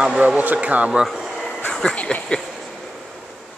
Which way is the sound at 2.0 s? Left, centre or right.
Left.